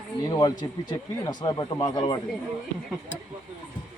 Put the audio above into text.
నేను వాళ్ళు చెప్పి చెప్పి నరసరావుపేట మాకు అలవాటు.